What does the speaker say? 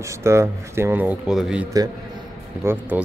Ще има много какво да видите в този.